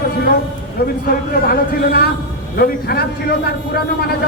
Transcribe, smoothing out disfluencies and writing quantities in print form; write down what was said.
ছিল, নবীর চরিত্র ভালো ছিল না, নবী খারাপ ছিল, তার পুরানো মানা।